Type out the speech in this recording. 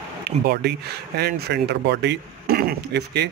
body and fender body इसके।